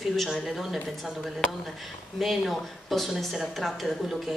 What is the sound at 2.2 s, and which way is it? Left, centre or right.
Speech, centre.